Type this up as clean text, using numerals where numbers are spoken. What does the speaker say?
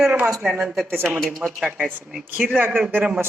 गरम असल्यानंतर त्याच्यामध्ये मध टाकायचं नाही. खीर अगर गरम.